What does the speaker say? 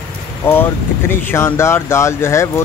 और कितनी शानदार दाल जो है वो।